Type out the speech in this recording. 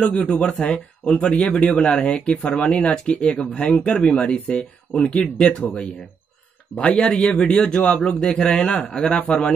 लोग यूट्यूबर्स हैं उन पर यह वीडियो बना रहे हैं कि फरमानी नाज की एक भयंकर बीमारी से उनकी डेथ हो गई है। भाई यार ये वीडियो जो आप लोग देख रहे हैं ना, अगर आप फरमानी